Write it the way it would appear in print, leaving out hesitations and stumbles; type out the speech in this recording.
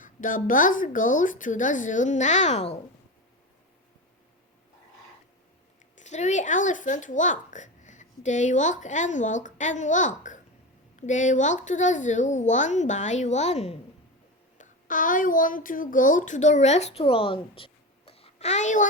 The bus goes to the zoo now. Three elephants walk. They walk and walk and walk. They walk to the zoo one by one. I want to go to the restaurant. I want.